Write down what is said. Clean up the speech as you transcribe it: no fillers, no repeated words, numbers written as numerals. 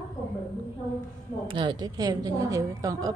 Rồi tiếp theo em xin giới thiệu cái con.